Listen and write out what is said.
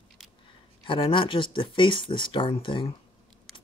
Had I not just defaced this darn thing.